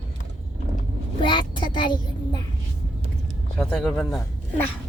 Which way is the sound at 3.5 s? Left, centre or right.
Centre.